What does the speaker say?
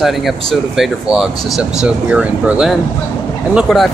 Exciting episode of Vader Vlogs. This episode we are in Berlin, and look what I